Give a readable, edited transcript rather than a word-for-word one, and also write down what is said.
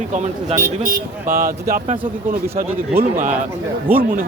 কমেন্টসে জানিয়ে দিবেন, বা যদি আপনার চোখে কোনো বিষয় যদি ভুল মনে